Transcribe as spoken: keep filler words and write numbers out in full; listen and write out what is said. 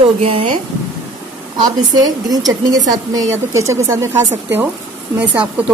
हो गया है। आप इसे ग्रीन चटनी के साथ में या तो केचप के साथ में खा सकते हो। मैं इसे आपको।